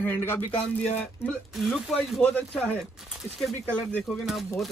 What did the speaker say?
Hand का भी काम दिया है, मतलब लुक वाइज बहुत अच्छा है। इसके भी कलर देखोगे ना आप बहुत।